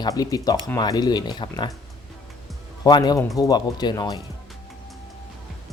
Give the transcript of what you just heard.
ครับรีบติดต่อเข้ามาได้เลยนะครับนะ เพราะว่าเนื้อผงธูปพบเจอน้อย